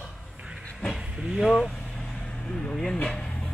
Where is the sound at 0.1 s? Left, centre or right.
Centre.